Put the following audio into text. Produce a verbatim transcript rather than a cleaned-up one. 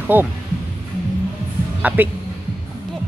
Home. Apik.